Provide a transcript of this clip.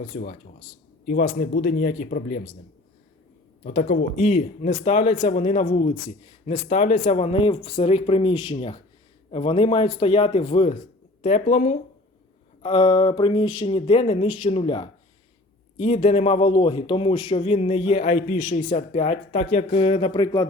Працювати у вас. І у вас не буде ніяких проблем з ним. Отаково. І не ставляться вони на вулиці, не ставляться вони в сирих приміщеннях. Вони мають стояти в теплому приміщенні, де не нижче нуля. І де нема вологи, тому що він не є IP65, так як, наприклад,